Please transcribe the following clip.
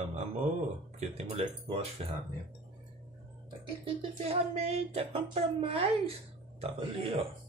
Amor, porque tem mulher que gosta de ferramenta. Pra que tem ferramenta? Compra mais. Tava ali, ó.